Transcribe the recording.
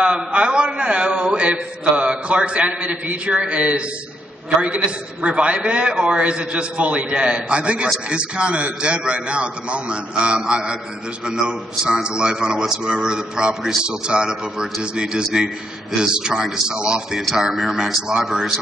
I want to know if the Clerks animated feature is, are you going to revive it, or is it just fully dead? I think it's kind of dead right now at the moment. There's been no signs of life on it whatsoever. The property's still tied up over at Disney. Disney is trying to sell off the entire Miramax library. So.